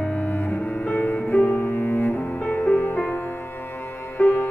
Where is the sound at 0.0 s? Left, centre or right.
Left.